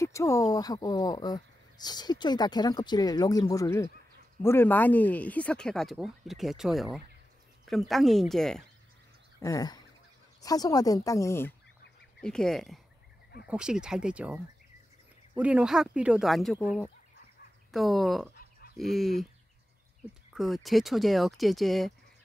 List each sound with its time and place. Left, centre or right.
0.0 s speech: centre
9.4 s speech: centre
20.3 s speech: centre